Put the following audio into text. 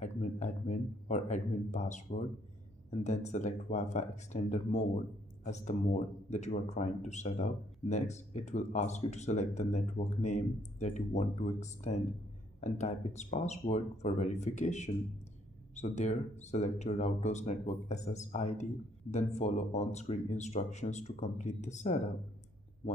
Admin admin or admin password, and then select Wi-Fi extender mode as the mode that you are trying to set up. Next, it will ask you to select the network name that you want to extend and type its password for verification. So there, select your router's network SSID, then follow on-screen instructions to complete the setup.